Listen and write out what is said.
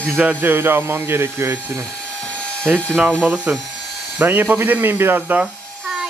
Güzelce öyle alman gerekiyor hepsini. Hepsini almalısın. Ben yapabilir miyim biraz daha? Hayır.